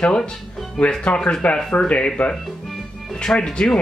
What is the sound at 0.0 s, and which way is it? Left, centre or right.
Speech, centre.